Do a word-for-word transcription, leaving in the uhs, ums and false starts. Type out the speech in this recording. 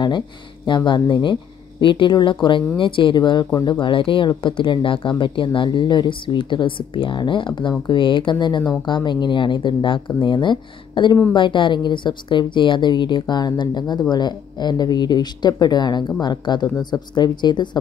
ഞാൻ വന്നിന്. വീട്ടിലുള്ള കുറഞ്ഞ ചേരുവകൾ കൊണ്ട് വളരെ എളുപ്പത്തിൽ ഉണ്ടാക്കാൻ പറ്റിയ നല്ലൊരു സ്വീറ്റ് റെസിപ്പിയാണ്. അപ്പോൾ നമുക്ക് വേഗം തന്നെ നോക്കാം എങ്ങനെയാണ് ഇത് ഉണ്ടാക്കുന്നതെന്ന്. അതിനു മുമ്പായിട്ട് ആരെങ്കിലും സബ്സ്ക്രൈബ് ചെയ്യാതെ വീഡിയോ കാണുന്നുണ്ടെങ്കിൽ, അതുപോലെ എൻ്റെ വീഡിയോ ഇഷ്ടപ്പെടുകയാണെങ്കിൽ മറക്കാതെ ഒന്ന് സബ്സ്ക്രൈബ് ചെയ്ത്.